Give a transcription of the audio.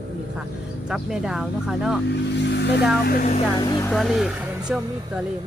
นี่ค่ะ กับแม่ดาวเนาะค่ะเนาะ แม่ดาวเพิ่นจะมีตัวเลขค่ะท่านผู้ชมมีตัวเลข